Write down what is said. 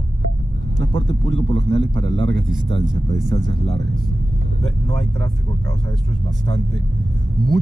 Transporte público por lo general es para largas distancias, para distancias largas. No hay tráfico acá, o sea, esto es bastante, mucho.